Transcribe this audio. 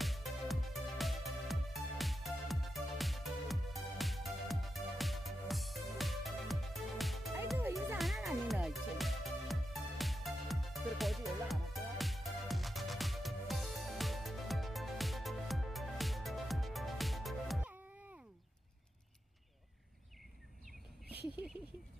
아이고, 인사 안 하나, 니는. 그리고 어제 연락 안 할거야?